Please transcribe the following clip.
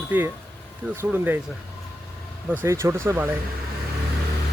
ते तिथं सोडून द्यायचं. बस, हे छोटंसं बाळ आहे.